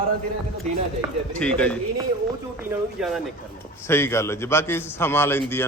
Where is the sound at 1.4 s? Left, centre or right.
Centre.